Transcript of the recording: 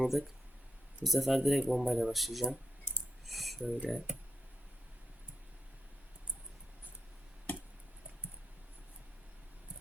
Bu sefer direkt bombayla başlayacağım. Şöyle.